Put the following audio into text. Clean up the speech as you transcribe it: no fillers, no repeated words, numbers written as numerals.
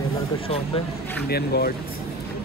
का शॉप है Indian God's.